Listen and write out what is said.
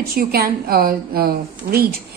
Which you can read.